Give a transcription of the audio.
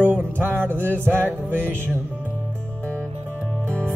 Growing tired of this aggravation.